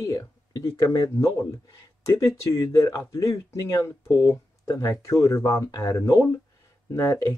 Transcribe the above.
Lika med 0. Det betyder att lutningen på den här kurvan är 0 när